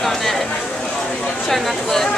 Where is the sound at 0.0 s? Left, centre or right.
Centre.